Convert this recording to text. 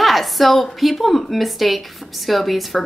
Yeah, so people mistake SCOBYs for